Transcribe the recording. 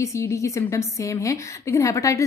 C, D की symptoms same है, लेकिन हेपेटाइटिस।